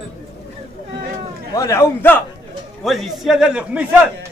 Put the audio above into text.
Wa lɛumda, wa zi ssiyada n lxmisat.